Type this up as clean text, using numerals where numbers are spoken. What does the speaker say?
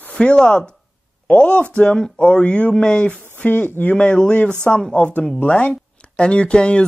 Fill out all of them, or you may leave some of them blank, and you can use